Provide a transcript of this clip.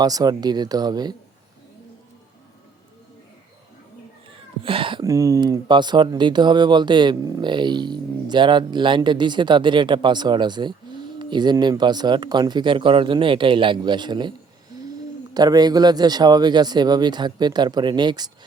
Password দিয়ে দিতে হবে। পাসওয়ার্ড দিতে হবে বলতে এই যারা লাইনটা দিছে তাদের একটা পাসওয়ার্ড আছে, user name password configure করার জন্য এটাই লাগবে আসলে। তারপরে এগুলো যে স্বাভাবিক আছে এভাবেই থাকবে। তারপরে নেক্সট।